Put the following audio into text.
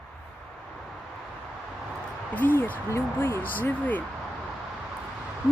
Вір, люби, живи.